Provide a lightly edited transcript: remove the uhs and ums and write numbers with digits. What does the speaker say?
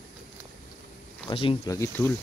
Kasing belah kidul.